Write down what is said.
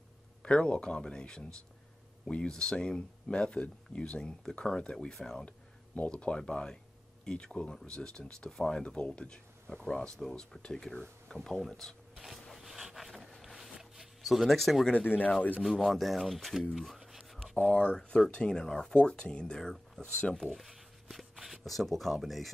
Parallel combinations, we use the same method using the current that we found multiplied by each equivalent resistance to find the voltage across those particular components. So the next thing we're going to do now is move on down to R13 and R14. They're a simple combination.